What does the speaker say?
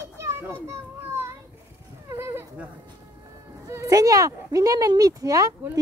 Xenia, wir nehmen mit, ja?